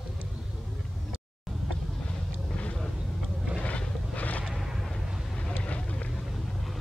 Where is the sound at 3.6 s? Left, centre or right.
Left.